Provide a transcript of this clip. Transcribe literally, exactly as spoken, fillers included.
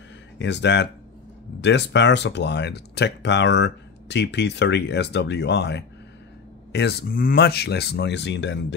Is that this power supply, the TekPower T P thirty S W I, is much less noisy than